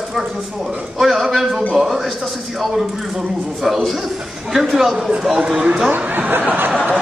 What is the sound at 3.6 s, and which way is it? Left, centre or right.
Speech, centre.